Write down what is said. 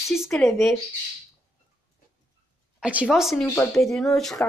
Se inscrever, ativar o sininho para perder notificação.